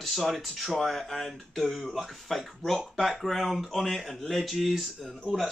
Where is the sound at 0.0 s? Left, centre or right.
Centre.